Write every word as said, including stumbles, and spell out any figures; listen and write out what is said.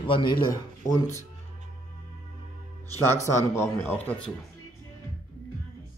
Vanille und Schlagsahne brauchen wir auch dazu.